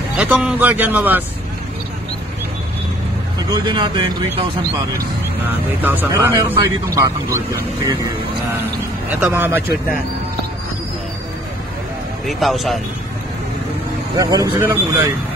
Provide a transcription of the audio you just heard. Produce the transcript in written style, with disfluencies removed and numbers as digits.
Etong guardian mo, boss? Sa golden natin, 3,000 pares. 3,000 pares. Pero meron tayo ditong batang golden. Sige, sige. Ayan. Ito mga matured na. 3,000. Kaya kung ano gusto nilang kulay.